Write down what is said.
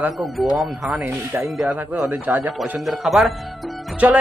দেখো গম, ধান, এনি টাইম দেওয়া থাকবে ওদের যা যা পছন্দের খাবার। চলো।